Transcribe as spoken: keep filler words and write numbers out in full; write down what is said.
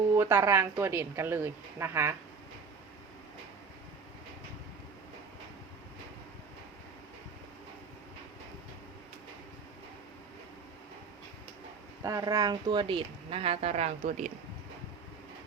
ตารางตัวเด่นกันเลยนะคะ ตารางตัวเด่นนะคะ ตารางตัวเด่น